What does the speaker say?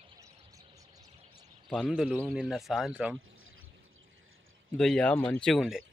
పందులు నిన్న సాయంత్రం దొయ్య మంచిగుండే.